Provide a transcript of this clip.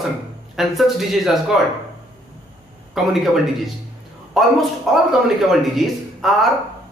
And such disease are called communicable disease. Almost all communicable disease are